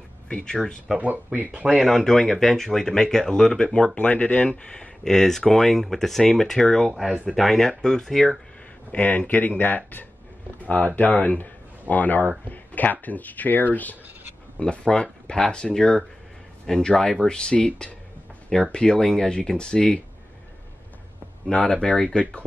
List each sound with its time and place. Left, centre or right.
0.3 s speech: centre
0.9 s speech: right
1.9 s speech: centre
3.9 s speech: left
4.5 s speech: centre
6.9 s speech: centre
7.2 s speech: centre
8.9 s speech: left
14.6 s speech: left
21.5 s speech: left
21.8 s speech: centre